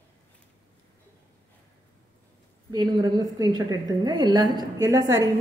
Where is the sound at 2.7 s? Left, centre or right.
Centre.